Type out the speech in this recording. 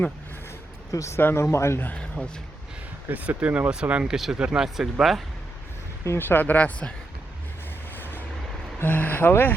Тут все нормально. От Костянтина Василенка 14Б, інша адреса. Але